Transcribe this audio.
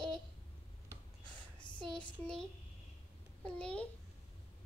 Safely.